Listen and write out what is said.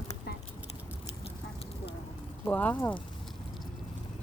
Wow.